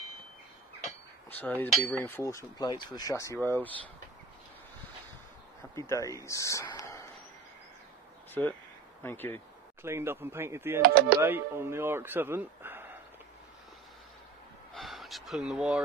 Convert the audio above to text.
So these will be reinforcement plates for the chassis rails. Happy days. That's it. Thank you. Cleaned up and painted the engine bay on the RX-7. Just pulling the wire.